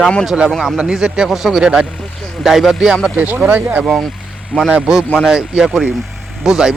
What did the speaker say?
গ্রাম অঞ্চলে এবং আমরা নিজের টাকা খরচ করে ড্রাইভার দিয়ে আমরা টেস্ট করাই এবং মানে মানে ইয়া করি, বোঝাই।